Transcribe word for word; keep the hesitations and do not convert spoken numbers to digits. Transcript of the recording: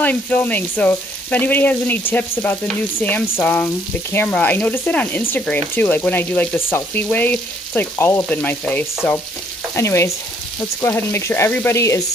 I'm filming, so if anybody has any tips about the new Samsung, the camera, I noticed it on Instagram too, like when I do like the selfie way, it's like all up in my face. So anyways, let's go ahead and make sure everybody is